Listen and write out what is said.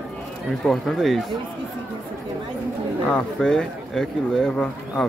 O importante é isso. A fé é que leva a